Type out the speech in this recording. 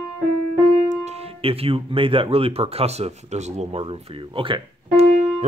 If you made that really percussive, there's a little more room for you. Okay.